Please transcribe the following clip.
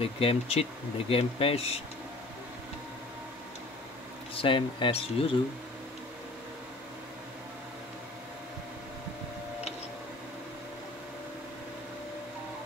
The game cheat, the game page, same as usual.